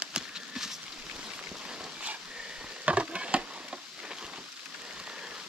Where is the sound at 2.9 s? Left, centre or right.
Right.